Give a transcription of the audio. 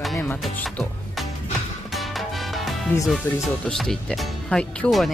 ね、またちょっとリゾートリゾートしていて、はい、今日はね。